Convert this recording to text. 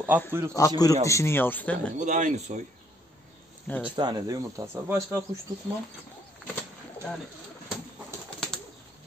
Akkuyruk dişinin yavrusu. Akkuyruk dişinin yavrusu değil mi? Yani bu da aynı soy. Evet. İki tane de yumurtası var. Başka kuş tutmam. Yani.